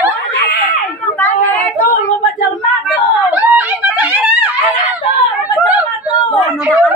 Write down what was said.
Tuh, loba jelema tuh. Tuh, loba jelema tuh.